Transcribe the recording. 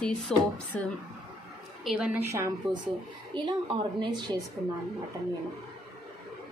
Soaps, ఏమన్నా shampoos ఇలా organise చేసుకున్నాను అనమాట నేను.